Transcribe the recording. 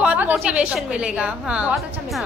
बहुत मोटिवेशन मिलेगा। हाँ, बहुत अच्छा।